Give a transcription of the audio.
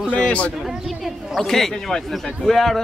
Please. Okay, we are.